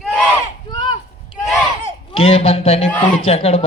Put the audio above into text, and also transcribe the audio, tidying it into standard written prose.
के म्हणताना पुढच्याकडे.